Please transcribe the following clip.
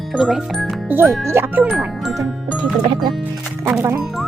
조립을 했어요. 이게 앞에 오는 거 아니에요? 아무튼 이렇게 조립을 했고요. 그 다음 이거는.